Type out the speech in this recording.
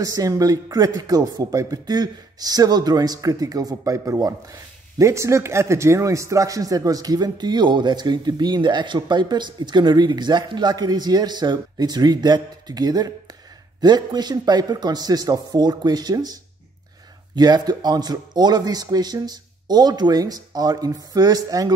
Assembly critical for paper 2, civil drawings critical for paper 1. Let's look at the general instructions that was given to you, or that's going to be in the actual papers. It's going to read exactly like it is here, so let's read that together. The question paper consists of 4 questions. You have to answer all of these questions. All drawings are in first angle.